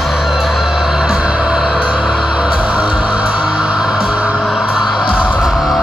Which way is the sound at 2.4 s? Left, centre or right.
Centre.